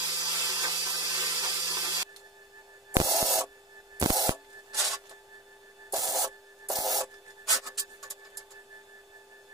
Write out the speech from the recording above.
(no speech)